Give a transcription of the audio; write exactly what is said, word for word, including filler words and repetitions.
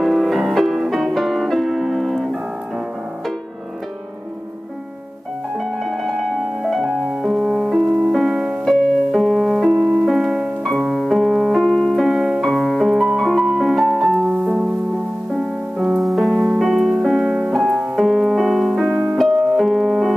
(no speech)